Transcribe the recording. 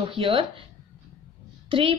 So here 3